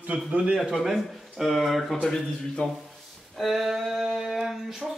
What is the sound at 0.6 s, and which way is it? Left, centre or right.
A man's voice, centre.